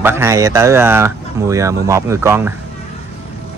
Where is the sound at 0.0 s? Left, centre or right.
Centre.